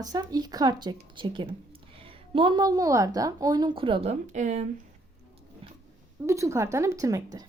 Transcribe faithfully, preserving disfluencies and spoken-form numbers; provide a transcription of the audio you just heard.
İlk kart çek- çekerim. Normal molarda oyunun kuralı e, bütün kartlarını bitirmektir.